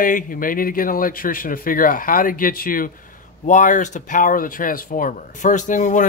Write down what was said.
You may need to get an electrician to figure out how to get you wires to power the transformer. First thing we want